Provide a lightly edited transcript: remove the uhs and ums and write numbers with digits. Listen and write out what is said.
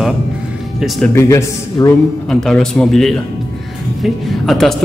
It's the biggest room antara semua bilik lah. Okay. Atas tu.